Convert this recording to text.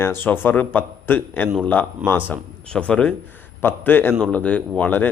സ്വഫർ 10 എന്നുള്ള മാസം, സ്വഫർ 10 എന്നുള്ളത് വളരെ